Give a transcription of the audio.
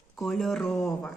Кольорова.